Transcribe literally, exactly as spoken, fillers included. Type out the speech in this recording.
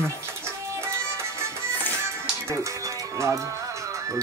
Radhe.